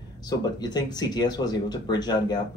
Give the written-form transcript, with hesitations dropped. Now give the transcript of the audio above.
So, but you think CTS was able to bridge that gap?